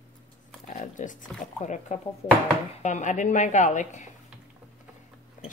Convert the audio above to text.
Just a quarter cup of water. I'm adding my garlic.